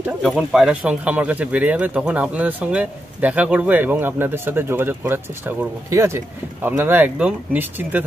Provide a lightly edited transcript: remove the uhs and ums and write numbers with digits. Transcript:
যখন পায়রার সংখ্যা আমার কাছে বেড়ে যাবে তখন আপনাদের সঙ্গে দেখা করব এবং আপনাদের সাথে যোগাযোগ করার চেষ্টা করব, ঠিক আছে? আপনারা একদম নিশ্চিন্তে।